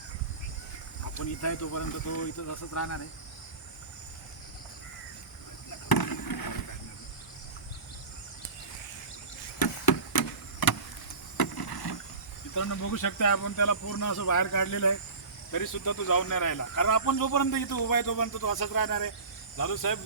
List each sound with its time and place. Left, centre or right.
1.0 s speech: left
5.9 s a sound: left
9.6 s vehicle: left
12.5 s speech: left